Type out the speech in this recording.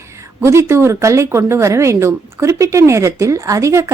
குதித்து ஒரு கல்லை கொண்டு வர வேண்டும். குறிப்பிட்ட நேரத்தில் அதிக